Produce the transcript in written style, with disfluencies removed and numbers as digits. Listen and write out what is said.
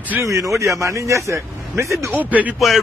Tirinwi no wodeɛ ma ne nyɛ sɛ mesi de wopɛ nipa.